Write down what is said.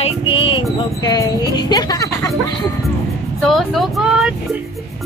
Hiking, okay. So good.